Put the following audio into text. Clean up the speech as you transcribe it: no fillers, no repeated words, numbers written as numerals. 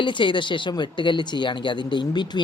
ചെയ്ത ശേഷം വെട്ടുകല്ല് ചെയ്യുകയാണെങ്കിൽ അതിന്റെ ഇൻ ബിറ്റ്വീൻ.